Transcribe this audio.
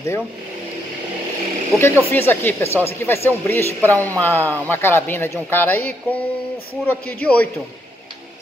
Entendeu? O que que eu fiz aqui, pessoal? Isso aqui vai ser um briche para uma carabina de um cara aí com um furo aqui de 8.